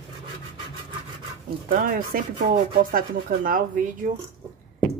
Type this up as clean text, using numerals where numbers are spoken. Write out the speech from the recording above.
Então, eu sempre vou postar aqui no canal vídeo.